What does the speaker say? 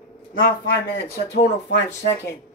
Not 5 minutes, a total 5 seconds.